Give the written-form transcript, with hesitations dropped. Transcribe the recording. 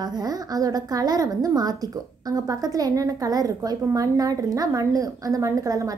அதோட கலரை வந்து மாற்றிக்கும். அங்கே பக்கத்தில் என்னென்ன கலர் இருக்கோ, இப்போ மண்ணாட்டு இருந்ததுன்னா மண், அந்த மண் கலரில்.